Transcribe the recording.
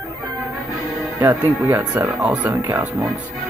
Yeah, I think we got all 7 Chaos Emeralds.